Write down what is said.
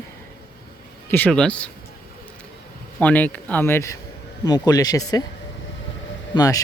কিশোরগঞ্জ। অনেক আমের মুকুল এসেছে।